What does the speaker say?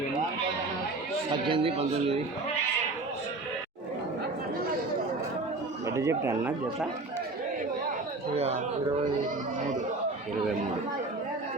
18, 19. ఎట్లా చెప్తాను జత? 23. 23.